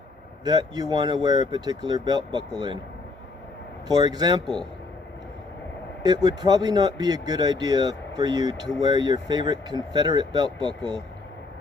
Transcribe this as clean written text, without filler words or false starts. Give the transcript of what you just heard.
that you want to wear a particular belt buckle in. For example, it would probably not be a good idea for you to wear your favorite Confederate belt buckle.